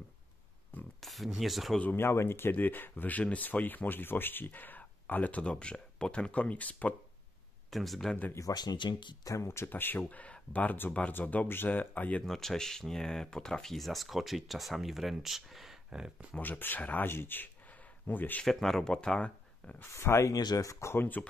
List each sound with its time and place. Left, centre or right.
0.7 s a sound: left
1.0 s speech: centre
2.0 s speech: left
7.7 s speech: centre
8.5 s speech: left
9.4 s speech: left
9.7 s speech: left
10.0 s speech: left
12.3 s speech: centre
16.3 s speech: left
18.4 s speech: centre
19.9 s speech: left
20.2 s speech: left
20.8 s speech: left